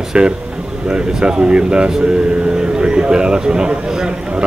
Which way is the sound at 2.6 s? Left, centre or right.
Right.